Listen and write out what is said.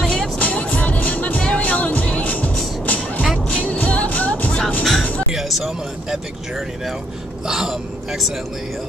Hips too tighter than my very own jeans. Acting up. Yeah, so I'm on an epic journey now. Accidentally.